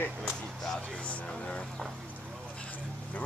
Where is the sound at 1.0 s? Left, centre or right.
Left.